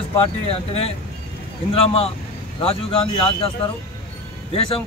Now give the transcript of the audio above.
Party అంటేనే ఇందిరమ్మ, రాజీవ్ గాంధీ యాదకొస్తారు. దేశం.